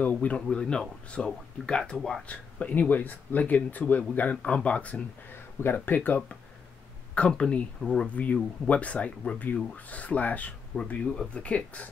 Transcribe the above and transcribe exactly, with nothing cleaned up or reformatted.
We don't really know, so you got to watch. But anyways, let's get into it. We got an unboxing, we got a pickup, company review, website review slash review of the kicks.